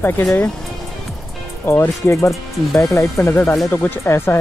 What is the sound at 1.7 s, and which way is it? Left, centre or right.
Speech, left.